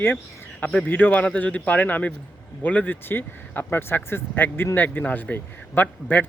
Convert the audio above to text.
আপনি ভিডিও বানাতে যদি পারেন, আমি বলে দিচ্ছি আপনার সাকসেস একদিন না একদিন আসবেই। বাট ব্যর্থ।